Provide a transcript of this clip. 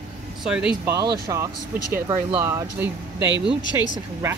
So these bala sharks, which get very large, they will chase and harass.